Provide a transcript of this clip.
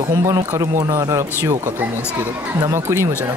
本場のカルボナーラしようかと思うんですけど、生クリームじゃな